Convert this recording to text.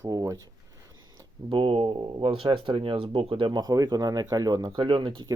Бо вал шестерня збоку, де маховик, вона не кальона. Кальона тільки.